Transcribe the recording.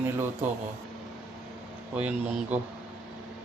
Niluto ko. O yung munggo.